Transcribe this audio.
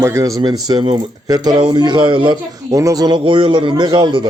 Makinesi beni sevmiyorum. Her tarafını yıkıyorlar. Ondan sonra koyuyorlar. Ne kaldı da?